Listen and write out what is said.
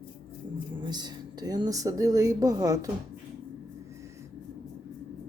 Ось, то я насадила їх багато.